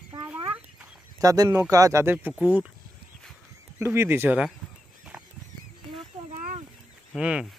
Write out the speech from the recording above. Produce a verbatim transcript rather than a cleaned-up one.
যাদের নৌকা, যাদের পুকুর ডুবিয়ে দিয়েছে ওরা। হুম।